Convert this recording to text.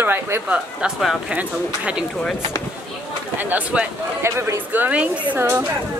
The right way, but that's where our parents are heading towards, and that's where everybody's going, so.